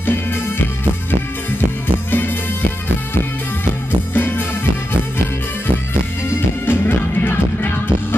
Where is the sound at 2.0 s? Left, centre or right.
Left.